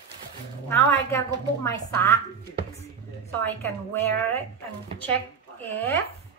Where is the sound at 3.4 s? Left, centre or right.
Centre.